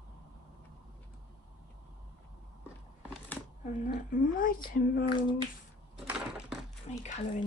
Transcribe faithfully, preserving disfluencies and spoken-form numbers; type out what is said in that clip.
And that might involve me colouring.